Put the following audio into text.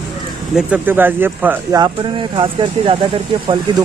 देख सकते हो गाइस, ये यहाँ पर मैं खास करके ज़्यादा करके फल की दुकान।